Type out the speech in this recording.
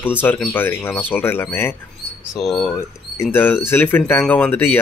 புதுசாக இருக்குன்னு பார்க்குறீங்களா? நான் சொல்கிறேன் எல்லாமே. ஸோ இந்த செலிஃபின் டேங்கை வந்துட்டு